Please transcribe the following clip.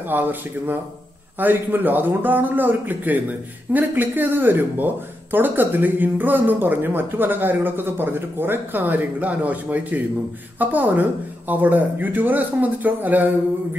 ആകർഷിക്കുന്ന ആയിരിക്കുമല്ലോ, അതുകൊണ്ടാണല്ലോ അവർ ക്ലിക്ക് ചെയ്യുന്നത്. ഇങ്ങനെ ക്ലിക്ക് ചെയ്ത് വരുമ്പോൾ തുടക്കത്തിൽ ഇൻട്രോ എന്നും പറഞ്ഞ് മറ്റു പല കാര്യങ്ങളൊക്കെ പറഞ്ഞിട്ട് കുറെ കാര്യങ്ങൾ അനാവശ്യമായി ചെയ്യുന്നു. അപ്പൊ അവന് അവിടെ യൂട്യൂബറെ സംബന്ധിച്ചോ അല്ല.